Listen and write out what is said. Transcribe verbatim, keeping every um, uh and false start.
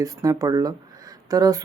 नाही पडलं. तर.